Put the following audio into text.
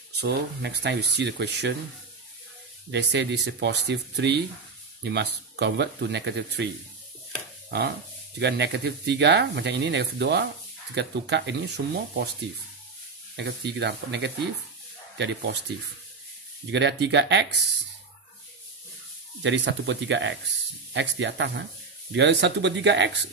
So next time you see the question, they say this is positive 3, you must convert to negative 3. Ha? Jika negatif 3, macam ini negatif 2, kita tukar ini semua positif. Negatif 3 negatif jadi positif. Jika dia 3x, jadi 1 per 3x. X di atas. Ha? Jika 1 per 3x,